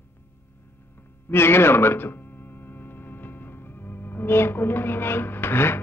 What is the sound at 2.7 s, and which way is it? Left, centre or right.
Music, left.